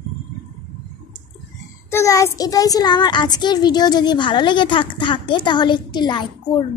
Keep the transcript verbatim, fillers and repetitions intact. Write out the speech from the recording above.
তো গাইস, এটাই ছিল আমার আজকের ভিডিও। যদি ভালো লেগে থাক থাকে তাহলে একটি লাইক করবে।